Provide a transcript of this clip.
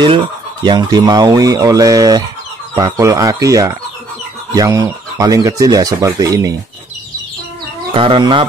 Yang dimaui oleh bakul aki ya yang paling kecil ya seperti ini. Karena